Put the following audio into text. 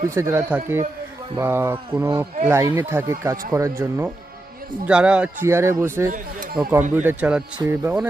অফিসে যারা থাকে বা কোনো লাইনে থাকে কাজ করার জন্য, যারা চেয়ারে বসে কম্পিউটার চালাচ্ছে বা অনেক।